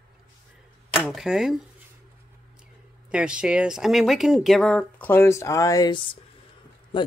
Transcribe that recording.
Okay. There she is. I mean, we can give her closed eyes.